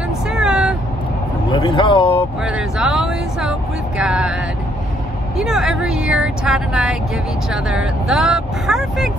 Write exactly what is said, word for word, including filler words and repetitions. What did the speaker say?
And Sarah. From Living Hope. Where there's always hope with God. You know, every year Todd and I give each other the perfect